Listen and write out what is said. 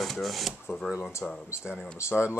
For a very long time. I've been standing on the sideline.